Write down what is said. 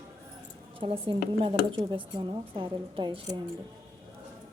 చాలా సింపుల్ మెథడ్లో చూపిస్తున్నాను, ఒకసారి ట్రై చేయండి.